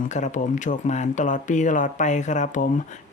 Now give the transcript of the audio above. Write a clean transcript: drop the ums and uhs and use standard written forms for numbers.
ครับผมโชคมานตลอดปีตลอดไปครับผม